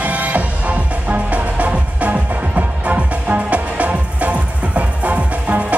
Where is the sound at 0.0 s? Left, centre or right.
Right.